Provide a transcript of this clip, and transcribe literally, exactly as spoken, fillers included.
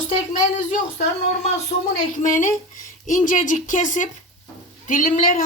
Tost ekmeğiniz yoksa normal somun ekmeğini incecik kesip dilimler.